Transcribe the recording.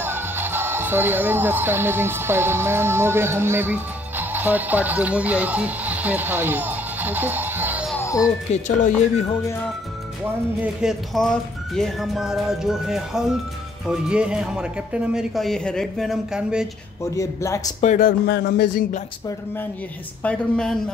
Sorry Avengers का amazing Spiderman, no वे home में भी थर्ड पार्ट जो मूवी आई थी उसमें था ये। ओके ओके चलो ये भी हो गया। वन एक है थॉर, ये हमारा जो है हल्क, और ये है हमारा कैप्टन अमेरिका, ये है रेड वेनम कार्नेज, और ये black Spiderman, amazing black Spiderman, ये है स्पाइडरमैन।